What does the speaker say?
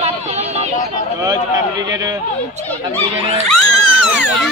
కర్ర.